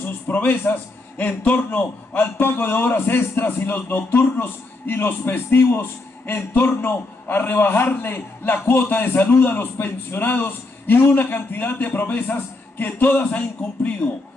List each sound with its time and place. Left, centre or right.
0.0 s a man's voice: left